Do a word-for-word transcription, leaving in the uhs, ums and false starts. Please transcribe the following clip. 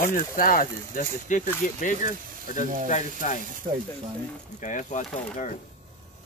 On your sizes, does the sticker get bigger or does it stay the same? It stays the same. Okay, that's what I told her.